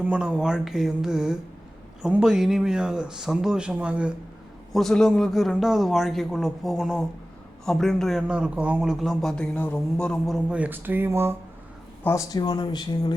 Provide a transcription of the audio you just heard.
திருமண வாழ்க்கை வந்து ரொம்ப இனிமையாக சந்தோஷமாக, ஒரு சிலவங்களுக்கு ரெண்டாவது வாழ்க்கைக்குள்ளே போகணும் அப்படின்ற எண்ணம் இருக்கும். அவங்களுக்கெல்லாம் பார்த்திங்கன்னா ரொம்ப ரொம்ப ரொம்ப எக்ஸ்ட்ரீமாக பாசிட்டிவான விஷயங்களை.